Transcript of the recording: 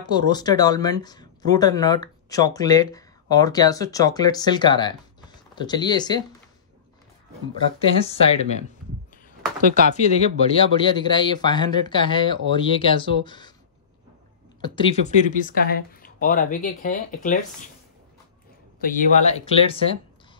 आपको roasted almond, fruit and nut, chocolate और क्या सो चॉकलेट सिल्क आ रहा है। तो चलिए इसे रखते हैं साइड में। तो काफ़ी देखिए बढ़िया बढ़िया दिख रहा है। ये 500 का है और ये क्या सो 350 रुपीज़ का है। और अभी एक है एक्लेट्स, तो ये वाला एक्लेट्स है।